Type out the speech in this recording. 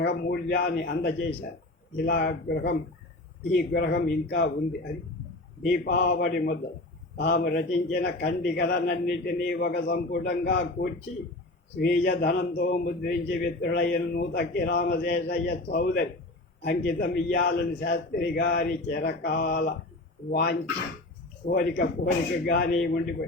మూల్యాన్ని అందజేశారు. ఇలా ఈ గృహం ఇంకా ఉంది. అది దీపావళి ముద్ర. తాము రచించిన ఖండికలనన్నిటినీ ఒక సంపుటంగా కూర్చి స్వీయ ధనంతో ముద్రించి మిత్రులైన నూతక్కి రామశేషయ్య చౌదరి అంకితం ఇయ్యాలని శాస్త్రి గారి చిరకాల వాంఛ, కోరికగానే ఉండిపోయి.